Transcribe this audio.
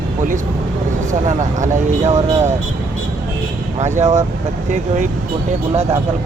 Police प्रशासनानं आणि याच्यावर माझ्यावर प्रत्येक वेळी खोटे गुन्हा दाखल.